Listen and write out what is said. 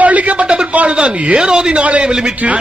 அழிக்கப்பட்ட பிற்பாடுதான் ஏரோதின் ஆலயம் எழும்பிற்று.